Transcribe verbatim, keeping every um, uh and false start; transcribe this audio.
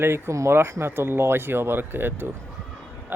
আলাইকুম রহমতুল্লাহি ওবরকাতুহ।